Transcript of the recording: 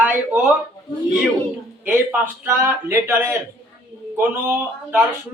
I O U, এই পাঁচটা লেটারের কোনোটার শুরু।